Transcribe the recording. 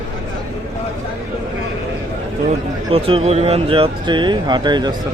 তো প্রচুর পরিমাণ যাত্রী হাঁটাই যাচ্ছে।